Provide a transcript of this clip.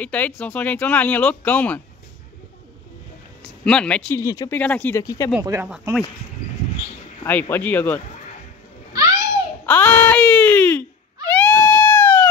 Eita, eita, Sonson já entrou na linha, loucão, mano. Mano, mete linha. Deixa eu pegar daqui que é bom pra gravar. Calma aí. Aí, pode ir agora. Ai! Ai!